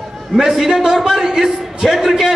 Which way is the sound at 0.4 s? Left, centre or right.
Centre.